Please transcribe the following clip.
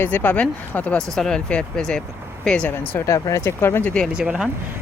পেজে পাবেন অথবা সোশ্যাল ওয়েলফেয়ার পেজে পেয়ে যাবেন। সো এটা আপনারা চেক করবেন যদি এলিজিবল হন।